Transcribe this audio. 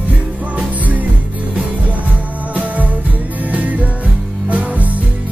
You won't see me without me there. I'll see.